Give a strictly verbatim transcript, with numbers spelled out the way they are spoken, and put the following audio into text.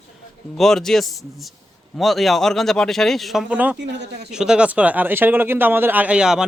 Gorgeous organza পাটি শাড়ি, সম্পূর্ণ সুতার কাজ করা। আর এই শাড়িগুলো কিন্তু আমাদের মানে।